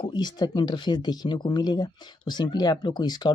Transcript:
इस तक इंटरफेस देखने को मिलेगा। तो सिंपली आप लोग को इसका।